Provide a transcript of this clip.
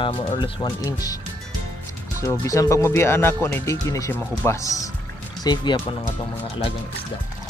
More or less 1 inch. So bisan pag mabiyaan nako ni, di kini siya mahubas. Safe gyapon ang atong mga alagang isda.